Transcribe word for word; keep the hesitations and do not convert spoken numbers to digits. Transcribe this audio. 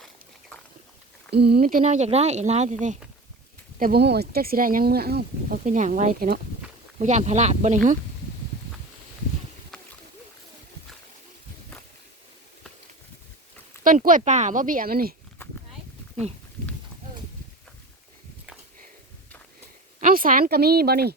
อืมมีแต่แนวอยากได้หลายแต่แต่ แต่บ่ฮู้ว่าจักสิได้หยังเมื่อเอ้าเขาคือหย่างไวแท้เนาะ บ่ย่านพลาดบ่นี่ฮะ ต้นกล้วยป่าบ่เบี้ยมันนี่ นี่ เอาสารก็มีบ่นี่